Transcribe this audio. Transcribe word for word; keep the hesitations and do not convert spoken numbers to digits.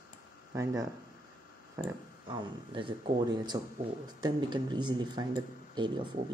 Find the, find the, um, the coordinates of O. Then we can easily find the area of O B.